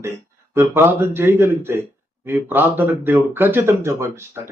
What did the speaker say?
మీరు ప్రార్థన చేయగలిగితే మీ ప్రార్థనకు దేవుడు ఖచ్చితంగా జవాబిస్తాడు.